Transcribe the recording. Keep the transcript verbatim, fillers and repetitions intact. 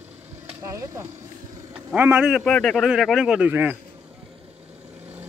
ହଁ, ମାରି ପୁରା ରେକର୍ଡ଼ିଂ ରେକର୍ଡ଼ିଂ କରିଦେଉଛେଁ।